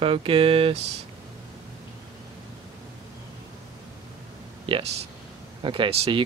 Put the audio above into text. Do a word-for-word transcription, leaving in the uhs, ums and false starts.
Focus. Yes. Okay, so you